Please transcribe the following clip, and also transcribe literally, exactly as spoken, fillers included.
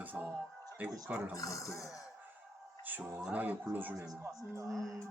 그래서 애국가를 한번 또 시원하게 불러주면 음.